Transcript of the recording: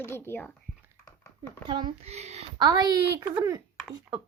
Gidiyor. Tamam. Ay kızım.